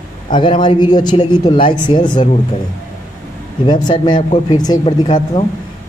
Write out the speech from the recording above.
अगर हमारी वीडियो अच्छी लगी तो लाइक शेयर ज़रूर करें। ये वेबसाइट मैं आपको फिर से एक बार दिखाता हूँ।